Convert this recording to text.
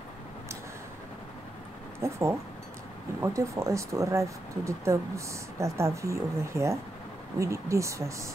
Therefore, in order for us to arrive to the terms delta V over here, we need this first.